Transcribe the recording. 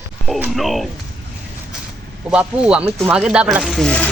ও বাপু, আমি তোমাকে দা পাঠাচ্ছি।